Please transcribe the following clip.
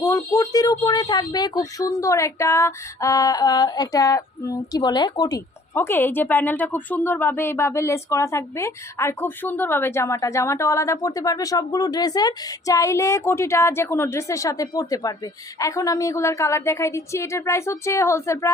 গোল কুর্তির উপরে থাকবে খুব সুন্দর একটা কি বলে কোটি। ওকে, এই যে প্যানেলটা খুব সুন্দরভাবে এইভাবে লেস করা থাকবে আর খুব সুন্দরভাবে জামাটা আলাদা পরতে পারবে সবগুলো ড্রেসের, চাইলে কোটিটা যে কোনো ড্রেসের সাথে পরতে পারবে। এখন আমি এগুলার কালার দেখাই দিচ্ছি। এটার প্রাইস হচ্ছে হোলসেল।